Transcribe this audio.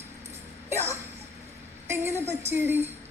എങ്ങനെ പറ്റിയടി?